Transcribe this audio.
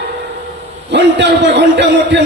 ঘন্টার উপর ঘন্টা মঠে।